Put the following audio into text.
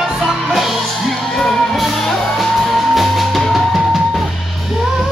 I miss you, little woman.